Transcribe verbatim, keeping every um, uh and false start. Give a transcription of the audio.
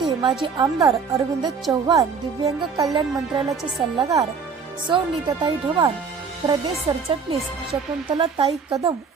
माजी आमदार अरविंद चव्हाण, दिव्यांग कल्याण मंत्रालयाचे सल्लागार सौ नीताताई ढवाण, प्रदेश सरचिटणीस शकुंतलाताई कदम.